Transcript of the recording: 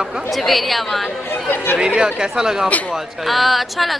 आपका? जवेरिया वान। जवेरिया, कैसा लगा आपको आज का? अच्छा लगा।